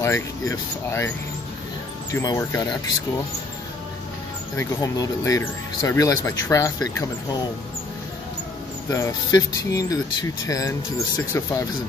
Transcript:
Like if I do my workout after school and then go home a little bit later. So I realized my traffic coming home, the 15 to the 210 to the 605 isn't